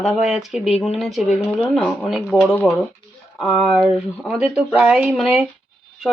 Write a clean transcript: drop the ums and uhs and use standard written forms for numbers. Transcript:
দাদাভাই আজকে বেগুন এনেছে, বেগুনগুলো না অনেক বড় বড়। আর আমাদের তো প্রায় মানে।